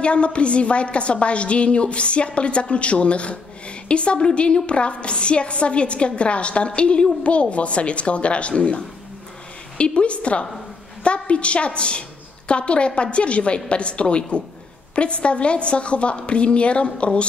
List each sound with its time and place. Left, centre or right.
0.0 s a woman's voice: left